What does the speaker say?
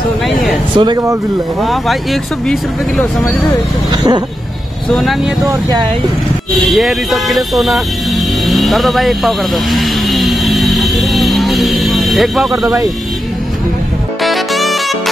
सोना ही है। सोने के भाव मिल रहा है। हाँ भाई 120 रुपए किलो, समझ रहे हो? सोना नहीं है तो और क्या है ये ऋषभ के लिए सोना कर दो भाई, एक पाव कर दो, एक पाव कर दो भाई।